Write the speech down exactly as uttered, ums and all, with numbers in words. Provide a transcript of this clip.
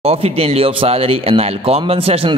Profit in lieu of salary എന്നാൽ compensation.